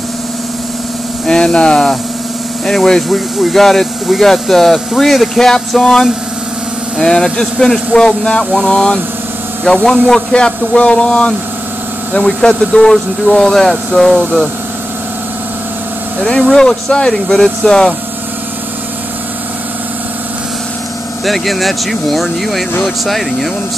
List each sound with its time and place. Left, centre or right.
1.2 s speech: centre
2.6 s speech: centre
16.3 s speech: centre
21.3 s speech: centre